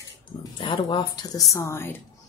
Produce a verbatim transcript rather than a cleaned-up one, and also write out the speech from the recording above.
Move that off to the side.